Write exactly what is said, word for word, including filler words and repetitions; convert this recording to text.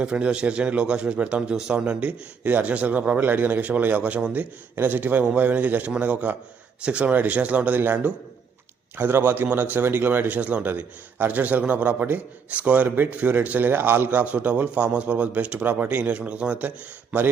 మీ friends share చేయండి. లో cost పెడతాను, చూస్తూ ఉండండి. ఇది urgent sale property, లైట్గా నెగోషియబుల్ అయ్యే అవకాశం ఉంది. NH sixty five Mumbai నుంచి జస్ట్ మనకు ఒక సిక్స్ కిలోమీటర్ డిస్టెన్స్లో ఉంటుంది ల్యాండ్. హైదరాబాద్కి మనకు సెవెంటీ కిలోమీటర్ డిస్టెన్స్లో ఉంటుంది. Urgent సేల్కున్న property, square bit, pure red soil area, all crop suitable, farm house purpose best property. Investment కోసం అయితే మరి.